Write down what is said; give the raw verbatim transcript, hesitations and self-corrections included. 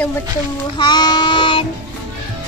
Tumbuh-tumbuhan.